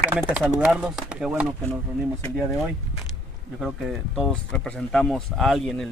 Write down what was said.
Simplemente saludarlos, qué bueno que nos reunimos el día de hoy. Yo creo que todos representamos a alguien.